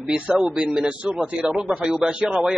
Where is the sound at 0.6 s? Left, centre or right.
Right.